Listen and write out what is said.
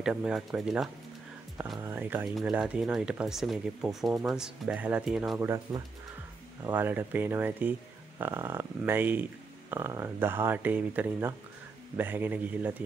Item එකක් වැදිලා ඒක අයින් වෙලා තියෙනවා. ඊට පස්සේ මේකේ පර්ෆෝමන්ස් බැහැලා තියෙනවා ගොඩක්ම. ඔයාලට පේනවා ඇති මැයි 18 විතර ඉඳන් බැහැගෙන ගිහිල්ලා.